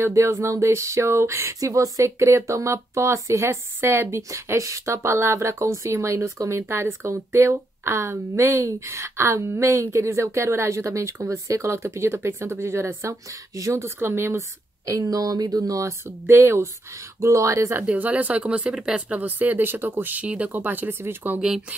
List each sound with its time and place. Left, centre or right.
0.0 s a woman's voice: right
14.9 s speech: right
16.3 s a woman's voice: right
17.2 s speech: right
17.8 s speech: right